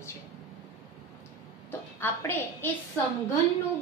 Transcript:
છે. તો આપણે એ સમઘનનું.